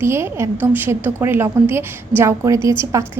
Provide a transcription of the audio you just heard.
দিয়ে একদম সেদ্ধ করে লবণ দিয়ে জাউ করে দিয়েছি পাতলা।